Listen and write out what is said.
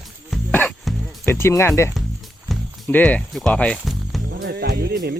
เป็นทีมงานเด้ เด้อยู่กอไผ่ ตายอยู่ที่นี่